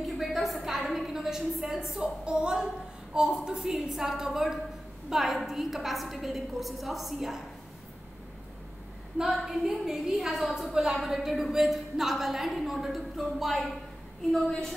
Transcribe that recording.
Incubators, academic innovation cells. So all of the fields are covered by the capacity building courses of CII. Now, Indian Navy has also collaborated with Nagaland in order to provide innovation.